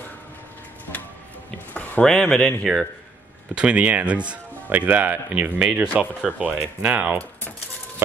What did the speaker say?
You cram it in here between the ends like that, and you've made yourself a AAA. Now, if